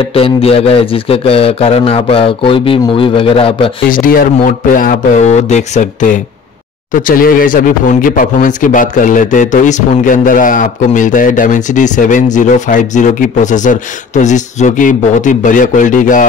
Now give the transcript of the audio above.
10 दिया गया है, जिसके कारण आप कोई भी मूवी वगैरह आप HDR mode पे आप वो देख सकते हैं। तो चलिए गाइस अभी फ़ोन की परफॉर्मेंस की बात कर लेते हैं। तो इस फ़ोन के अंदर आपको मिलता है डायमेंसिटी 7050 की प्रोसेसर, तो जो कि बहुत ही बढ़िया क्वालिटी का।